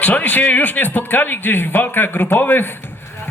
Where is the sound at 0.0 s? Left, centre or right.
Left.